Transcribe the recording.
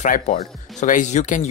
Tripod. So guys, you can